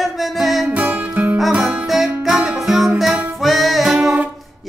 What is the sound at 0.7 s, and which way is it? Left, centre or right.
Music, right.